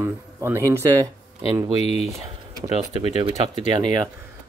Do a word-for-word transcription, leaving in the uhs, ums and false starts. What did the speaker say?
On the hinge there, and we, what else did we do? We tucked it down here.